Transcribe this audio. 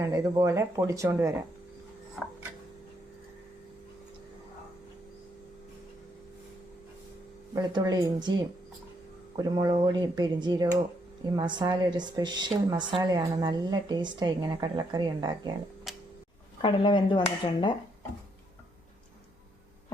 ഇതുപോലെ പൊടിച്ചുകൊണ്ട് വരാം. വെളുത്തുള്ളി, ഇഞ്ചിയും കുരുമുളക് പൊടിയും പെരുംജീരകവും ഈ മസാല ഒരു സ്പെഷ്യൽ മസാലയാണ്. നല്ല ടേസ്റ്റായി ഇങ്ങനെ കടലക്കറി ഉണ്ടാക്കിയാൽ. കടല വെന്ത് വന്നിട്ടുണ്ട്.